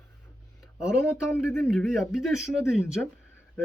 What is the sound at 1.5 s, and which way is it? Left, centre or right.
Speech, centre.